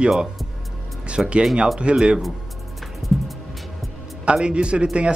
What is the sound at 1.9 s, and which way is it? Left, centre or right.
Speech, right.